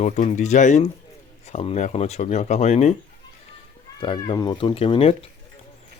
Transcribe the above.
নতুন ডিজাইন, সামনে এখনও ছবি আঁকা হয়নি, তো একদম নতুন ক্যাবিনেট।